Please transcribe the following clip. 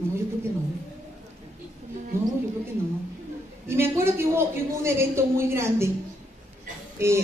No, yo creo que no. No, yo creo que no. Y me acuerdo que hubo un evento muy grande.